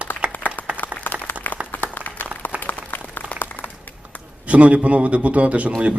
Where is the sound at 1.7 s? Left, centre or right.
Left.